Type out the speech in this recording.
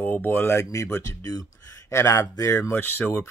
Old boy like me, but you do. And I very much so